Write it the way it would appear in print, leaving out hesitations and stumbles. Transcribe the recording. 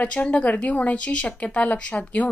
प्रचंड गर्दी होण्याची शक्यता लक्षात घेऊन.